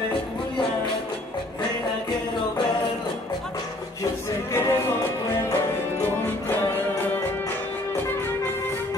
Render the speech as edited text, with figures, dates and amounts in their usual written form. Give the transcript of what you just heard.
Peculiar, negra, quiero verlo, yo sé que lo puedo encontrar.